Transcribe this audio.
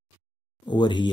over here.